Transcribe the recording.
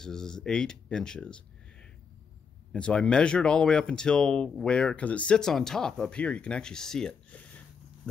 This is 8 inches. And so I measured all the way up until where, because it sits on top up here, you can actually see it.